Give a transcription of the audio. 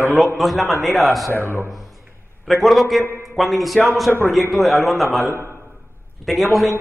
No es la manera de hacerlo. Recuerdo que cuando iniciábamos el proyecto de Algo Anda Mal, teníamos la